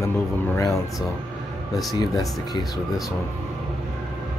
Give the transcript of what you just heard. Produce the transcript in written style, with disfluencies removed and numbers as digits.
Move them around. So let's see if that's the case with this one.